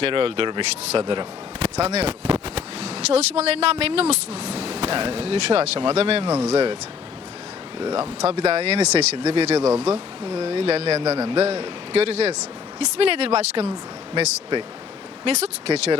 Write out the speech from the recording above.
Öldürmüştü sanırım. Tanıyorum. Çalışmalarından memnun musunuz? Yani şu aşamada memnunuz, evet. Ama tabii daha yeni seçildi, bir yıl oldu. İlerleyen dönemde göreceğiz. İsmi nedir başkanınızın? Mesut Bey, Mesut? Keçiören.